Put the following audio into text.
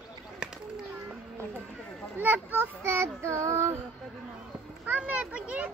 Neposedo. Mami, podívej.